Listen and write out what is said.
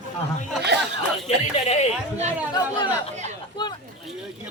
தெரியல டேய்.